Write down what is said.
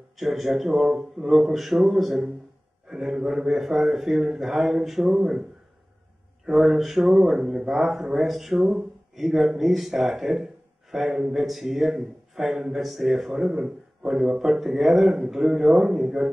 Judge at all local shows and then got away farther afield into the Highland Show and Royal Show and the Bath and West Show. He got me started, filing bits here and filing bits there for him, and when they were put together and glued on, he got